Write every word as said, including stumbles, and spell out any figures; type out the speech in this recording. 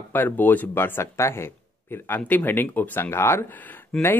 पर बोझ बढ़ सकता है। फिर अंतिम हेडिंग उपसंहार, नई।